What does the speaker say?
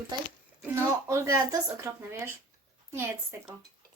Tutaj? No, Olga, to jest okropne, wiesz? Nie jedz tego.